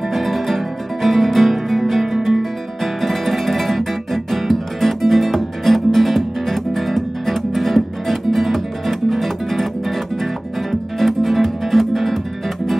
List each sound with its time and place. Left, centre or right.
0.1 s music: centre
2.8 s guitar: centre